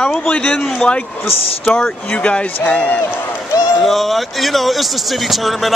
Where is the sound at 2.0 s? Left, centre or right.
Left.